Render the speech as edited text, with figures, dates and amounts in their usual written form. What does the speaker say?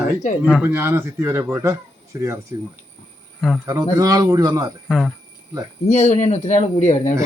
ഇനിയിപ്പോ ഞാൻ സിറ്റി വരെ പോയിട്ട് ശരി ഇറച്ചിയും കൂടെ, കാരണം ഒത്തിരി നാൾ കൂടി വന്നതല്ലേ. അല്ലേ? ഇനി അത് കഴിഞ്ഞാൽ ഒത്തിരി നാൾ കൂടിയാ വരുന്നത്.